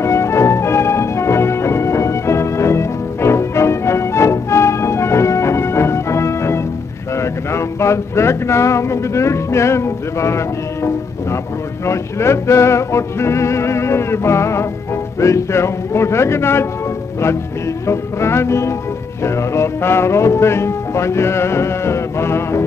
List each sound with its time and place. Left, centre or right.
0.0 s music: left
7.2 s speech: left
11.8 s music: left
17.8 s music: left